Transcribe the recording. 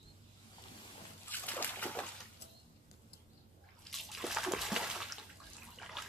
(no speech)